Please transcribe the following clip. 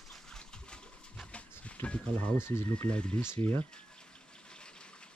So typical house is look like this here.